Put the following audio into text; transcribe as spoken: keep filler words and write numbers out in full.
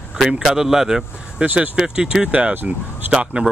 Cream colored leather. This is fifty-two thousand, stock number.